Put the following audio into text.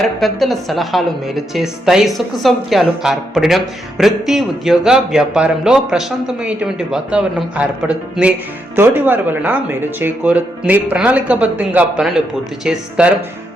పెద్దల సలహాలు మేలు చేస్తాయి. సుఖ సౌఖ్యాలు ఏర్పడడం, వృత్తి ఉద్యోగ వ్యాపారంలో ప్రశాంతమైనటువంటి వాతావరణం ఏర్పడుతుంది. తోటి వారి వలన మేలు చేకూరుతుంది. ప్రణాళికబద్ధంగా పనులు పూర్తి చేస్తారు.